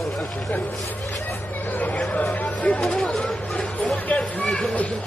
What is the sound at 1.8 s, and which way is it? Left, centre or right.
Chatter, left.